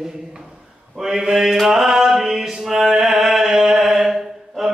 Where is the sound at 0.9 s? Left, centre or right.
Centre.